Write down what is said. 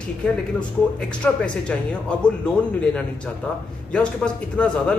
ठीक है, लेकिन उसको एक्स्ट्रा पैसे चाहिए और वो लोन लेना नहीं चाहता, या उसके पास इतना ज़्यादा।